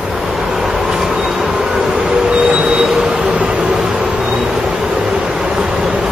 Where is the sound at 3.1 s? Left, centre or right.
Right.